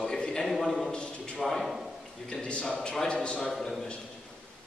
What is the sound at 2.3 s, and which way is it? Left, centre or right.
Speech, left.